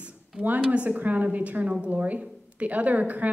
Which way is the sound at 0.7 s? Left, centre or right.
Right.